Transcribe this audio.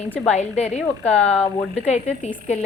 నుంచి బయలుదేరి ఒక ఒడ్డుకైతే తీసుకెళ్ళారు.